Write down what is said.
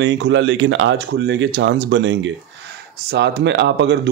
नहीं खुला, लेकिन आज खुलने के चांस बनेंगे। साथ में आप अगर